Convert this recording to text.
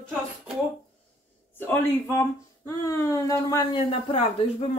Czosnku z oliwą. Normalnie naprawdę, już bym